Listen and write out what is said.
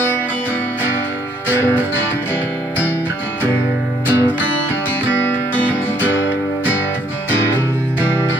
(no speech)